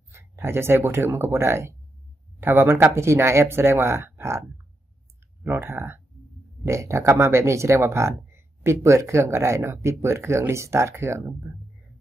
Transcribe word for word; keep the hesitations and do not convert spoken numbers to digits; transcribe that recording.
ถ้าจะใส่บ่ถึงมันก็บ่ได้ ถ้าว่ามันกลับไปที่หน้าแอปแสดงว่าผ่าน รอท่า เด้ถ้ากลับมาแบบนี้แสดงว่าผ่าน ปิดเปิดเครื่องก็ได้เนาะปิดเปิดเครื่อง restart เครื่อง